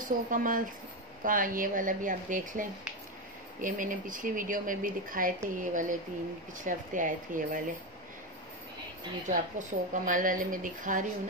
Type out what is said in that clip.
100 कमाल का ये वाला भी आप देख लें, ये मैंने पिछली वीडियो में भी दिखाए थे, ये वाले तीन पिछले हफ्ते आए थे ये वाले। ये जो आपको 100 कमाल वाले में दिखा रही हूँ।